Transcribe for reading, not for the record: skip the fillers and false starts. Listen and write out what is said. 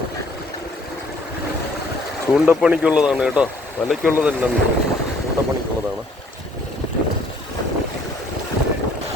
ചൂണ്ടപ്പണിക്കുള്ളതാണ് കേട്ടോ, വലയ്ക്കുള്ളതല്ല മീൻ, ചൂണ്ടപ്പണിക്കുള്ളതാണ്.